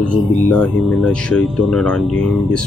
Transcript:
बिल्लाहि मिनश शैतानिर रजीम।